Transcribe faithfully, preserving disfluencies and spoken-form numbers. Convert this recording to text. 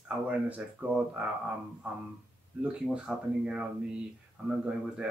Awareness I've got. I, I'm, I'm looking what's happening around me. I'm not going with the